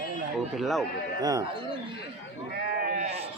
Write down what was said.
ఒక పిల్ల, ఒక గొర్రె.